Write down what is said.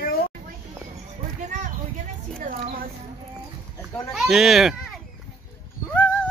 We're gonna see the llamas. Let's go. Yeah.